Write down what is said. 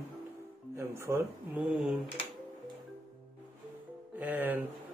M for moon. N.